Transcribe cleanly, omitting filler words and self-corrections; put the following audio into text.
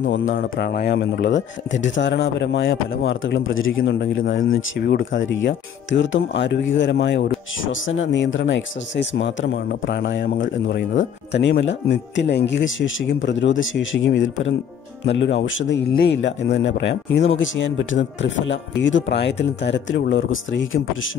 ഒന്നാണ് പ്രാണായാമം എന്നുള്ളത്. തെറ്റിദ്ധാരണാപരമായ പല വാർത്തകളും പ്രചരിക്കുന്നുണ്ടെങ്കിലും അതിനൊന്നും ചെവി കൊടുക്കാതിരിക്കുക. തീർത്തും ആരോഗ്യകരമായ ഒരു ശ്വസന നിയന്ത്രണ എക്സർസൈസ് മാത്രമാണ് പ്രാണായാമങ്ങൾ എന്ന് പറയുന്നത്. തന്നെയുമല്ല, നിത്യലൈംഗിക ശേഷിക്കും പ്രതിരോധ ശേഷിക്കും ഇതിൽ പരം നല്ലൊരു ഔഷധം ഇല്ലേ ഇല്ല എന്ന് തന്നെ പറയാം. ഇനി നമുക്ക് ചെയ്യാൻ പറ്റുന്ന ത്രിഫല ഏതു പ്രായത്തിലും തരത്തിലുള്ളവർക്ക്, സ്ത്രീക്കും പുരുഷനും.